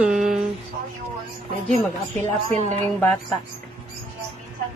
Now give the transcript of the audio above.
So, yun. Medyo mag-apil-apil na yung bata. Kaya minsan.